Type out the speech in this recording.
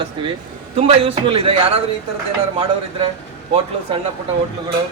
ಬಳಸ್ತೀವಿ. ತುಂಬಾ ಯೂಸ್ಫುಲ್ ಇದೆ. ಯಾರಾದ್ರೂ ಈ ಥರದ್ದು ಏನಾದ್ರು ಮಾಡೋರಿದ್ರೆ, ಹೋಟ್ಲು, ಸಣ್ಣ ಪುಟ್ಟ ಹೋಟ್ಲುಗಳು.